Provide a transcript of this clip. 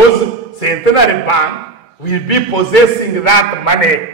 Centenary Bank will be possessing that money.